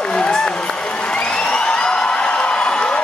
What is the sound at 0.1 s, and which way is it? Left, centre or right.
Crowd, centre.